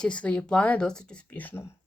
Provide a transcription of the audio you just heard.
Всі свої плани досить успішно.